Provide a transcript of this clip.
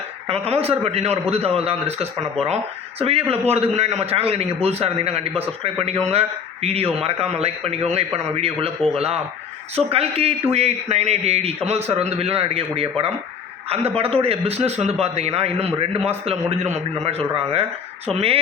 நம்ம கமல் சார் பற்றின ஒரு புது தகவல் தான் வந்து டிஸ்கஸ் பண்ண போகிறோம். ஸோ வீடியோக்குள்ளே போகிறதுக்கு முன்னாடி நம்ம சேனலுக்கு நீங்கள் புதுசாக இருந்தீங்கன்னா கண்டிப்பாக சப்ஸ்கிரைப் பண்ணிக்கோங்க. வீடியோ மறக்காமல் லைக் பண்ணிக்கோங்க. இப்போ நம்ம வீடியோக்குள்ளே போகலாம். ஸோ கல்கி 2898 AD Kamal sir வந்து வில்லனா நடிக்கக்கூடிய படம். அந்த படத்தோடைய பிஸ்னஸ் வந்து பார்த்தீங்கன்னா இன்னும் 2 மாதத்தில் முடிஞ்சிடும் அப்படின்ற மாதிரி சொல்கிறாங்க. ஸோ மே